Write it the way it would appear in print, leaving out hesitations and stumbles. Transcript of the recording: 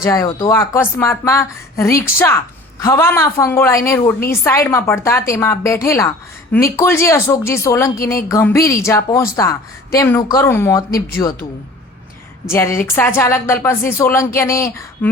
સર્જાયો હતો. આ અકસ્માતમાં રિક્ષા હવામાં ફંગોળાઈને રોડની સાઈડમાં પડતા તેમાં બેઠેલા નિકુલજી અશોકજી સોલંકીને ગંભીર ઈજા પહોંચતા તેમનું કરુણ મોત નીપજ્યું હતું. જ્યારે રિક્ષા ચાલક દલપતસિંહ સોલંકી અને